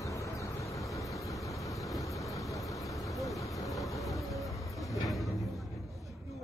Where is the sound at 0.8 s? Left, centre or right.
Centre.